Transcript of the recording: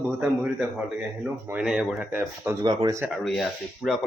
বহুত টাইম বহিলোঁ, এতিয়া ঘৰলৈকে আহিলোঁ। মইনাই বঢ়িয়াকৈ ভাতৰ যোগাৰ কৰিছে আৰু এয়া আছে পূৰা।